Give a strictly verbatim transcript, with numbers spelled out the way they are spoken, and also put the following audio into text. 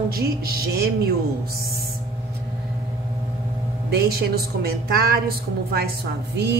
De Gêmeos. Deixem nos comentários como vai sua vida.